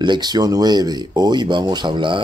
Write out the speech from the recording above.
Lección 9. Hoy vamos a hablar.